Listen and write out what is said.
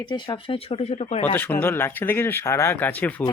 এটা সবসময় ছোট ছোট করে কত সুন্দর লাগছে দেখেছো, সারা গাছে ফুল।